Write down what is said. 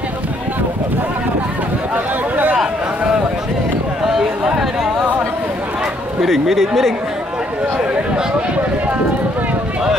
Mỹ Đình, Mỹ Đình, Mỹ Đình.